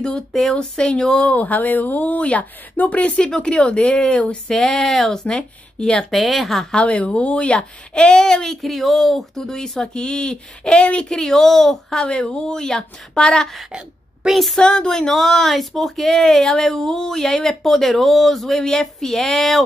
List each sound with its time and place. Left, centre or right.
0.0 s speech: centre
1.3 s speech: left
4.5 s speech: centre
6.1 s speech: centre
6.7 s speech: left
11.1 s speech: centre
13.7 s a sound: centre
14.3 s speech: centre
14.6 s speech: centre